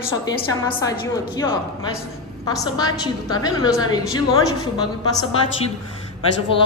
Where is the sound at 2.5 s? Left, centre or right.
Centre.